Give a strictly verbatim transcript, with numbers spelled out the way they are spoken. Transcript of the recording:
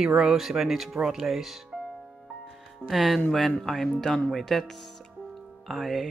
Rose when it's broadlace. And when I'm done with that, I